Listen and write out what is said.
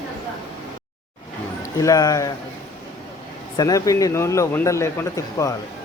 ఇలా శనగపిండి నూనెలో ఉండలు లేకుండా తిప్పుకోవాలి.